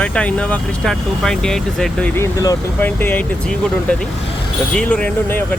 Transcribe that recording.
Toyota Innova Crysta 2.8 Z ఇది. ఇందులో 2.8 G కూడా ఉంటుంది. జీలు రెండు ఉన్నాయి, ఒకటి.